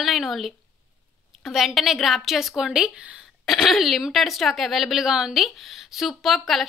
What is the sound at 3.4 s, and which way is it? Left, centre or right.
A woman's voice, centre.